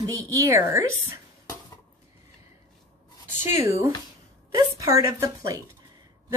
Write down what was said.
The ears to this part of the plate.